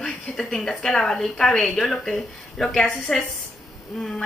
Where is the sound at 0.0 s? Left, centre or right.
Centre.